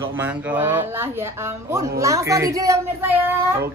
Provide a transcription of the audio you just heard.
Mangkok-mangkok. Walah ya ampun, langsung di ya pemirsa ya. Oke.